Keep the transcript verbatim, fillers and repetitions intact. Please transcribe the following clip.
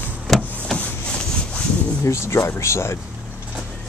And here's the driver's side.